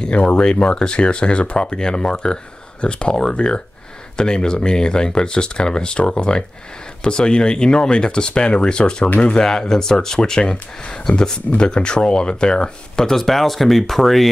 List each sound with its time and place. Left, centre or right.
0.0 s speech: left; by 14.3 s centre